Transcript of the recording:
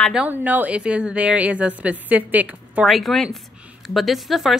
I don't know if there is a specific fragrance, but this is the first